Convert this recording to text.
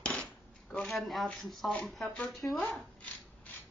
Go ahead and add some salt and pepper to it.